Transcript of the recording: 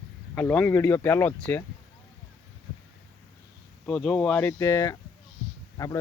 આ long video પહેલો જ છે. તો જો આ રીતે આપણે.